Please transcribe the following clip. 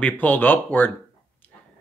Be pulled upward.